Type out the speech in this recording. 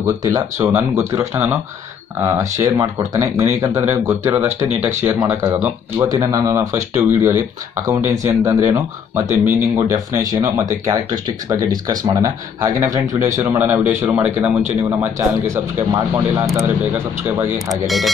ಗೊತ್ತಿಲ್ಲ. ಸೊ ನನಗೆ ಗೊತ್ತಿರೋಷ್ಟು ನಾನು ಶೇರ್ ಮಾಡಿಕೊಡ್ತೇನೆ. ನಿನಗಂತಂದರೆ ಗೊತ್ತಿರೋದಷ್ಟೇ ನೀಟಾಗಿ ಶೇರ್ ಮಾಡೋಕ್ಕಾಗೋದು. ಇವತ್ತಿನ ನನ್ನ ಫಸ್ಟ್ ವೀಡಿಯೋಲಿ ಅಕೌಂಟೆನ್ಸಿ ಅಂತಂದ್ರೇನು ಮತ್ತು ಮೀನಿಂಗು, ಡೆಫಿನೇಷನು ಮತ್ತು ಕ್ಯಾರೆಕ್ಟರಿಸ್ಟಿಕ್ಸ್ ಬಗ್ಗೆ ಡಿಸ್ಕಸ್ ಮಾಡೋಣ. ಹಾಗೆಯೇ ಫ್ರೆಂಡ್ಸ್, ವಿಡಿಯೋ ಶುರು ಮಾಡೋಣ. ವಿಡಿಯೋ ಶುರು ಮಾಡೋಕ್ಕಿಂತ ಮುಂಚೆ ನೀವು ನಮ್ಮ ಚಾನಲ್ಗೆ ಸಬ್ಸ್ಕ್ರೈಬ್ ಮಾಡ್ಕೊಂಡಿಲ್ಲ ಅಂತಂದರೆ ಬೇಗ ಸಬ್ಸ್ಕ್ರೈಬ್ ಆಗಿ, ಹಾಗೆ ಲೇಟೆಸ್ಟ್.